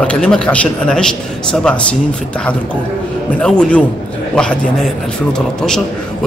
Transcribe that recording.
بكلمك عشان أنا عشت 7 سنين في اتحاد الكورة من أول يوم 1 يناير 2013.